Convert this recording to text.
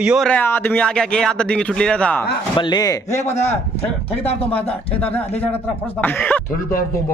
यो रे आदमी आ गया के आधा दिन की छुट्टी ले रहा था। हाँ। बल्ले। एक बात है, ठेकेदार तो मारता, ठेकेदार ने ले जाना तेरा फर्ज था। ठेकेदार तो।